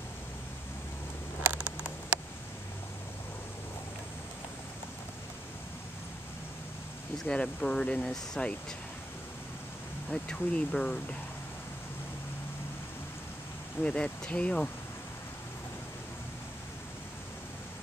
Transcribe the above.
He's got a bird in his sight. A Tweety bird. Look at that tail.